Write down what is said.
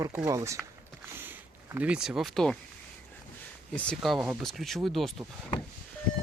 Паркувались. Дивіться, в авто із цікавого безключовий доступ.